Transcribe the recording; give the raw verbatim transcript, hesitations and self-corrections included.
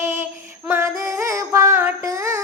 മത് പാട്ട്.